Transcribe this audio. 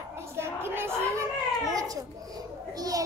Es que aquí me enseñan mucho. Y el